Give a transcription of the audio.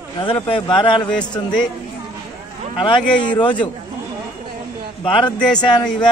ప్రజలపై భారాలు వేస్తుంది. అలాగే ఈరోజు భారతదేశాన్ని.